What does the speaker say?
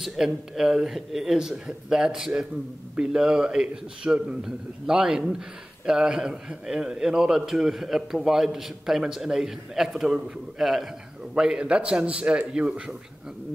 And is that below a certain line in order to provide payments in an equitable way? In that sense, you